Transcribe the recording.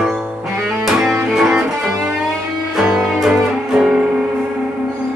(no speech)